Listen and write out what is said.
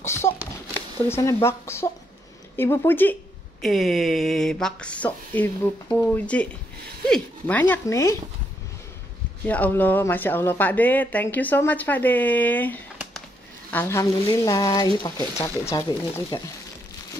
Bakso. Tulisannya bakso. Ibu Puji. Bakso Ibu Puji. Ih, banyak nih. Ya Allah, Masya Allah Pak De. Thank you so much Pak De. Alhamdulillah, ini pakai cabai-cabainya juga.